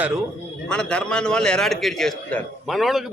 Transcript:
మన ధర్మాన్ని వాళ్ళు ఎరాడికేట్ చేస్తున్నారు. మనోళ్ళకి.